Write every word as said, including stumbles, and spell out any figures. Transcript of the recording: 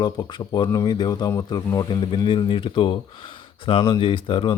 పక్ష పౌర్ణమి దేవతామూర్తులకు నూట ఎనిమిది బిందెల నీటితో స్నానం చేయిస్తారు.